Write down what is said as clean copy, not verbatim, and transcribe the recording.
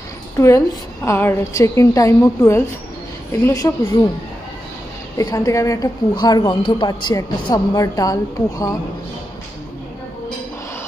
12 R check in টাইমও 12। এগুলো সব রুম। এখান থেকে আমি একটা পুহার গন্ধ পাচ্ছি, একটা সাম্বার ডাল, পুহা।